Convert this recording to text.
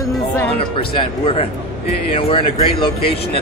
Oh, 100%. We're in a great location.